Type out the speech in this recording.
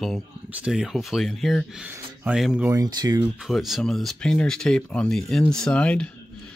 Will stay hopefully in here. I am going to put some of this painter's tape on the inside.